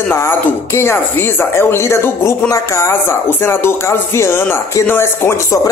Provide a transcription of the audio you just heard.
Senado. Quem avisa é o líder do grupo na casa, o senador Carlos Viana, que não esconde sua